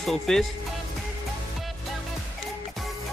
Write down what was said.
Surface.